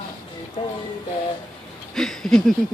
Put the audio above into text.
Baby.